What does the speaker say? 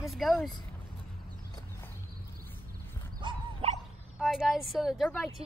This goes. All right, guys, so the dirt bike.